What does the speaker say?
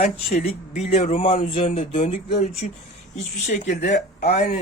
Çelik, bilye, ruman üzerinde döndükleri için hiçbir şekilde aynı.